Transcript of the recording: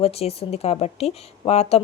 చేస్తుంది కాబట్టి వాతం.